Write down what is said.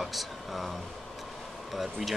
But we